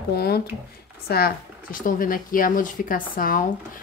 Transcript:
Ponto. Vocês estão vendo aqui a modificação.